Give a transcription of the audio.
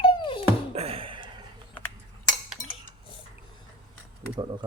Tu thot lou kha.